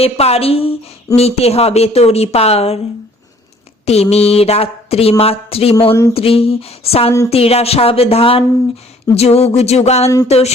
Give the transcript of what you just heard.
পারি নিতে হবে তরি পার। তিমি রাত্রি মাতৃমন্ত্রী শান্তিরা সাবধান, যুগ যুগান্ত।